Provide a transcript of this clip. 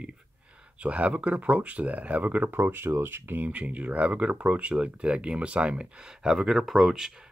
So have a good approach to that. Have a good approach to those game changes, or have a good approach to that game assignment. Have a good approach.